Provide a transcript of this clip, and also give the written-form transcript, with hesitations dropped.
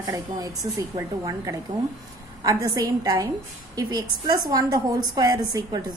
கிடைக்கும்? X is equal to 1 கிடைக்கும். At the same time, if x plus 1 the whole square is equal to